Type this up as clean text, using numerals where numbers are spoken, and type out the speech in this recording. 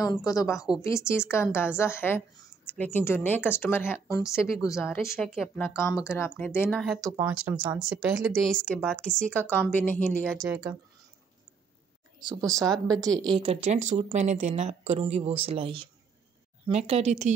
उनको तो बाखूबी इस चीज़ का अंदाज़ा है, लेकिन जो नए कस्टमर हैं उनसे भी गुजारिश है कि अपना काम अगर आपने देना है तो 5 रमज़ान से पहले दें, इसके बाद किसी का काम भी नहीं लिया जाएगा। सुबह 7 बजे एक अर्जेंट सूट मैंने देना, अब करूँगी वो सिलाई। मैं कर रही थी।